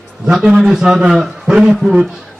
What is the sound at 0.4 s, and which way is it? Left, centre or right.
Speech, centre.